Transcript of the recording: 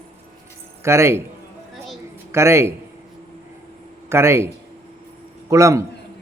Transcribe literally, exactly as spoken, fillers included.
கரை, கரை, கரை. குளம்.